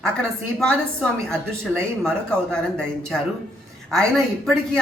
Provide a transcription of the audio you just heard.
అక్కడ శ్రీపాదస్వామి అదృశ్యులై మరొక అవతారం ధరించారు. ఆయన ఇప్పటికీ.